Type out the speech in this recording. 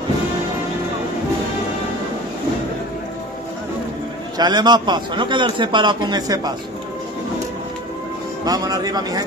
Echarle más paso, no quedarse parado con ese paso. Vámonos arriba, mi gente.